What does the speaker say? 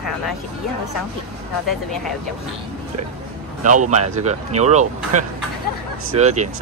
还有那些一样的商品，然后在这边还有比较便宜。对，然后我买了这个牛肉，12.3。